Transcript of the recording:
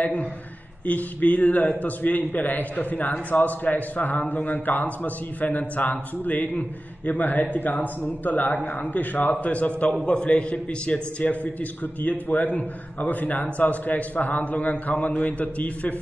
Ich will, dass wir im Bereich der Finanzausgleichsverhandlungen ganz massiv einen Zahn zulegen. Ich habe mir heute die ganzen Unterlagen angeschaut, da ist auf der Oberfläche bis jetzt sehr viel diskutiert worden, aber Finanzausgleichsverhandlungen kann man nur in der Tiefe